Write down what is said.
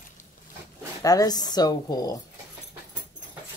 That is so cool.